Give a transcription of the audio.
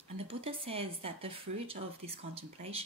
And the Buddha says that the fruit of this contemplation